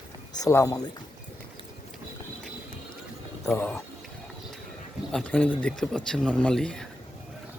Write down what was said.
আসসালামু আলাইকুম। তো আপনারা কিন্তু দেখতে পাচ্ছেন নর্মালি।